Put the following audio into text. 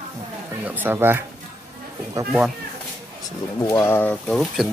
Thương hiệu Sava cùng carbon, sử dụng bộ group chuyển.